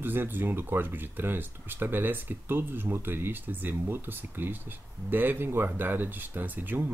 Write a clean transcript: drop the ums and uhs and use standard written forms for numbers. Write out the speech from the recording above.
201 do Código de Trânsito estabelece que todos os motoristas e motociclistas devem guardar a distância de 1